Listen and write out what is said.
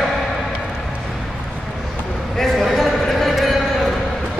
Eso, déjale caer el antebrazo.